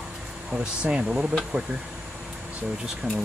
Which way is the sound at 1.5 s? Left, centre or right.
Right.